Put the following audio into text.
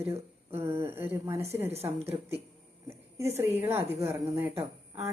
ഒരു മനസ്സിനൊരു സംതൃപ്തി. ഇത് സ്ത്രീകളധികം ഇറങ്ങുന്നത് കേട്ടോ.